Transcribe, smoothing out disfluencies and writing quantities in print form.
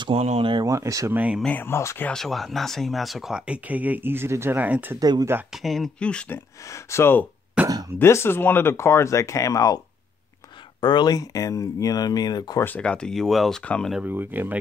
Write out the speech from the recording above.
What's going on, everyone? It's your main man, Moss Yahshua, Naseem Asakwa, aka Easy the Jedi, and today we got Ken Houston. So this is one of the cards that came out early, and you know what I mean? Of course, they got the ULs coming every weekend.